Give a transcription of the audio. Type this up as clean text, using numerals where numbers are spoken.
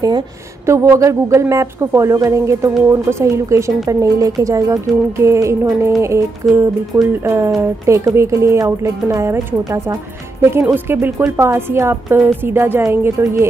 हैं तो वो अगर गूगल मैप्स को फॉलो करेंगे तो वो उनको सही लोकेशन पर नहीं लेके जाएगा, क्योंकि इन्होंने एक बिल्कुल टेक अवे के लिए आउटलेट बनाया हुआ है छोटा सा, लेकिन उसके बिल्कुल पास ही आप सीधा जाएंगे तो ये।